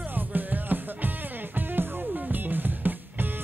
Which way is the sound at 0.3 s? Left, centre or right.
Right.